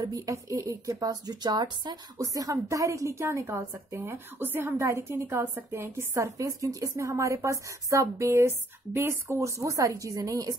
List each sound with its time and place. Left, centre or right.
0.0 s speech: right
2.1 s a woman's voice: right
4.7 s a woman's voice: right